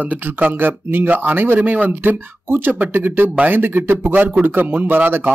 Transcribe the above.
வந்துட்டு இருக்காங்க. நீங்க அனைவருமே வந்துட்டு கூச்சப்பட்டுக்கிட்டு பயந்துகிட்டு புகார் கொடுக்க முன் வராத.